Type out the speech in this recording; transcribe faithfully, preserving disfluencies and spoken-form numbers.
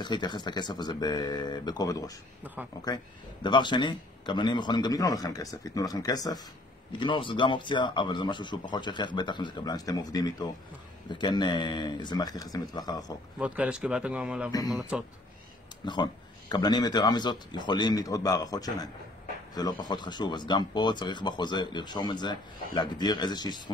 צריך להתייחס לכסף הזה בכובד ראש. נכון. אוקיי? דבר שני, קבלנים יכולים גם לגנוב לכם כסף, ייתנו לכם כסף, לגנוב זו גם אופציה, אבל זה משהו שהוא פחות שכיח, בטח אם זה קבלן שאתם עובדים איתו, וכן זה מערכת יחסים לטווח הרחוק. ועוד כאלה שקיבלתם גם עליו המלצות. נכון. קבלנים יתרה מזאת יכולים לטעות בהערכות שלהם. זה לא פחות חשוב, אז גם פה צריך בחוזה לרשום את זה, להגדיר איזושהי סכום.